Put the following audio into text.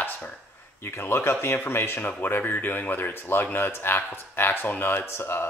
Fastener. You can look up the information of whatever you're doing, whether it's lug nuts, axle nuts,